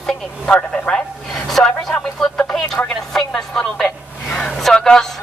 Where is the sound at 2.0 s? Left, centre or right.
Centre.